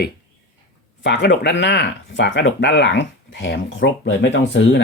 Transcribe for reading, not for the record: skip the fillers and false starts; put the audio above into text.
ฝากระดกด้านหน้า ฝากระดกด้านหลัง แถมครบเลยไม่ต้องซื้อนะ